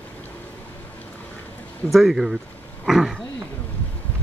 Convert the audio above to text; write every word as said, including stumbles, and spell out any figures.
Заигрывает. Заигрывает.